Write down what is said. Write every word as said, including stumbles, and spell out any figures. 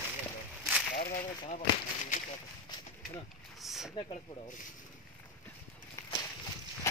ಯಾರ್ದಾದ್ರೂ ಚೆನ್ನಾಗಿ ಬರ್ತದೆ. ಅದನ್ನೇ ಕಳಿಸ್ಬಿಡು ಅವ್ರಿಗೆ.